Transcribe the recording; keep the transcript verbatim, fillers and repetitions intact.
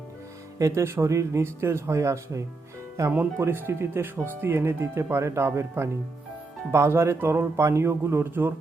এতে শরীর নিস্তেজ হয়ে আসে। এমন পরিস্থিতিতে স্বস্তি এনে দিতে পারে ডাবের পানি। বাজারে তরল পানীয়গুলোর জোর।